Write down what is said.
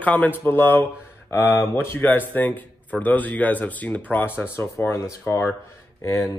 Comments below what you guys think. For those of you guys who have seen the process so far in this car, and